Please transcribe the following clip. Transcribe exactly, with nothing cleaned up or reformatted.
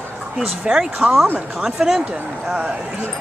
He's very calm and confident, and uh, he.